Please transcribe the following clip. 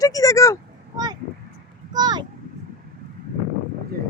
কি দেখো? কই কই?